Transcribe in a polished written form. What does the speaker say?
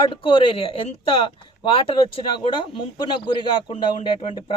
Hard core area, ఎంత water వచ్చినా కూడా ముంపునకు గురి కాకుండా ఉండేటువంటి.